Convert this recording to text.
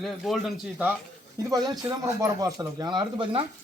Golden சீட்டா. இது பார்த்தீங்கன்னா சிதம்பரம் போகிற பார்சல், ஓகேங்களா? அடுத்து பார்த்தீங்கன்னா.